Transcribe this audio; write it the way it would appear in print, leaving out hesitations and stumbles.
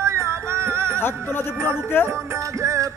থাকতো না যে পুরা বুকে।